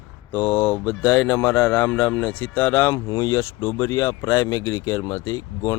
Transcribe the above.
તો બધાયને મારા રામ રામ ને સીતારામ. હું યશ ડોબરિયા, પ્રાઇમ એગ્રીકેરમાંથી. ગોણ.